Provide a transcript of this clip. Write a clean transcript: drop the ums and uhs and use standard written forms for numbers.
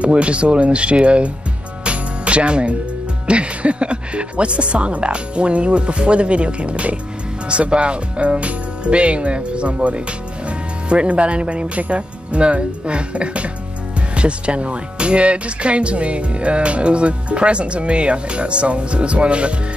We were just all in the studio jamming. What's the song about when you were, before the video came to be? It's about being there for somebody. Written about anybody in particular? No. No. Just generally. Yeah, it just came to me. It was a present to me, I think, that song. It was one of the